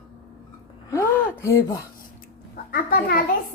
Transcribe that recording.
아, 대박. 아빠 다 됐어.